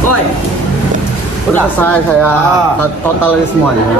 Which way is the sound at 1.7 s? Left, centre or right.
Centre.